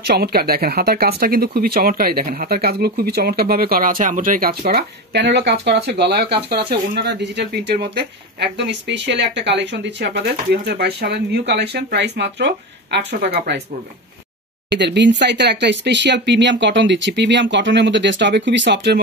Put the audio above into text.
চমৎকার দেখেন হাতার কাজটা কিন্তু খুবই চমৎকারই। দেখেন হাতার কাজগুলো খুবই চমৎকার ভাবে করা আছে, এমব্রয়ডারি কাজ করা, প্যানেলও কাজ করা আছে, গলায়ও কাজ করা আছে, অন্যরা ডিজিটাল প্রিন্টের মধ্যে একদম স্পেশালি একটা কালেকশন দিচ্ছি আপনাদের 2022 সালের new collection. Price মাত্র 800 টাকা প্রাইস পড়বে। এদের বিন সাইতের একটা special premium cotton দিচ্ছি, প্রিমিয়াম কটনের মধ্যে ড্রেসটা হবে খুবই সফটের।